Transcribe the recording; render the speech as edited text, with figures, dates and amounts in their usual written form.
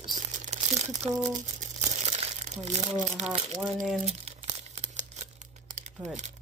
Typical when you want to have one in, but.